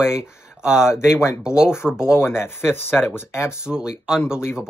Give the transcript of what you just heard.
They went blow for blow in that fifth set. It was absolutely unbelievable.